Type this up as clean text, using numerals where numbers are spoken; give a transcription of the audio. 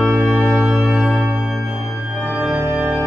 (no speech)